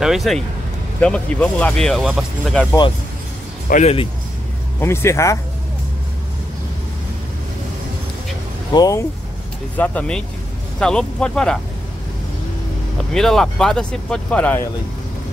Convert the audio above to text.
Então é isso aí. Tamo aqui, vamos lá ver o abastecimento da Garbosa. Olha ali. Vamos encerrar com exatamente. Salou pode parar. A primeira lapada você pode parar ela aí.